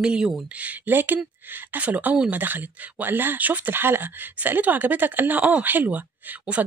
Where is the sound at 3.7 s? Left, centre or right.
Right.